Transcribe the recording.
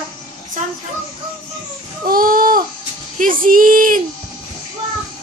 Sometimes. Oh, he's in.